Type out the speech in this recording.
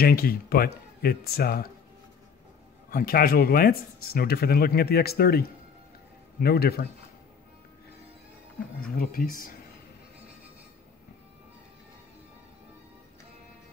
Janky, but it's on casual glance, it's no different than looking at the X30. No different. There's a little piece.